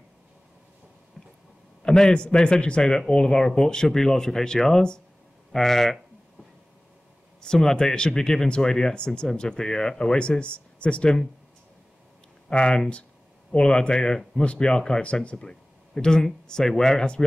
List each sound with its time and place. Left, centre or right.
1.8 s speech: centre
7.4 s speech: centre
12.4 s speech: centre
15.3 s speech: centre